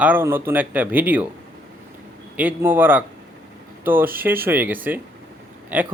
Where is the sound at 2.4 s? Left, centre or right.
Centre.